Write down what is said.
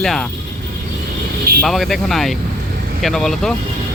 বাবাকে দেখো নাই কেন বলো তো?